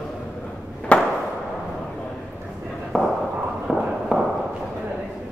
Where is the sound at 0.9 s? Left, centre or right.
Left.